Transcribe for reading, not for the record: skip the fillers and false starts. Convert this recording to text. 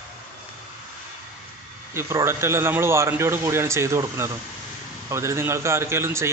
ഈ പ്രോഡക്റ്റെല്ലാം നമ്മൾ വാറൻറ്റിയോട് കൂടിയാണ് ചെയ്തു കൊടുക്കുന്നത്. അപ്പോൾ ഇതിൽ നിങ്ങൾക്ക് ആർക്കെങ്കിലും ചെയ്യാൻ